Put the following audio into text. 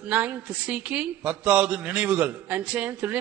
Ninth, seeking. 10வது நினைவுகள். And 10th,